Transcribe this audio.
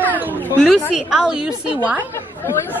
Lucy, L-U-C-Y?